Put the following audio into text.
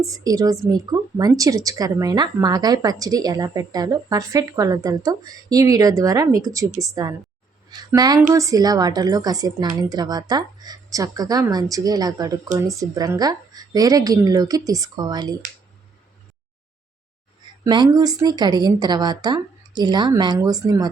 ఈరోజు మీకు మంచి రుచికరమైన మాగాయ పచ్చడి ఎలా పెట్టాలో పర్ఫెక్ట్ కొలతలతో ఈ వీడియో ద్వారా మీకు చూపిస్తాను. మ్యాంగోస్ ఇలా వాటర్లో కాసేపు నానిన తర్వాత చక్కగా మంచిగా ఇలా కడుక్కొని శుభ్రంగా వేరే గిన్నెలోకి తీసుకోవాలి. మ్యాంగోస్ని కడిగిన తర్వాత ఇలా మ్యాంగోస్ని